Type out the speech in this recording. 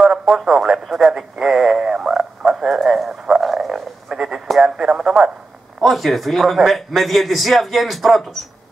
Τώρα πώς το βλέπεις, ότι με διαιτησία αν πήραμε το μάτι; Όχι ρε φίλε, με διαιτησία βγαίνεις πρώτος.